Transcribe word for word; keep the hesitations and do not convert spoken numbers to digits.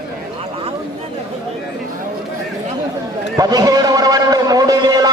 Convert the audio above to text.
పదిహేడవ రౌండ్ మూడు వేల.